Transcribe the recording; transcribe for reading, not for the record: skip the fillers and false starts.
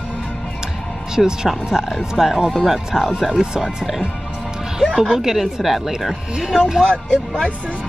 She was traumatized by all the reptiles that we saw today. Yeah, but we'll get into that later. You know what? If my sister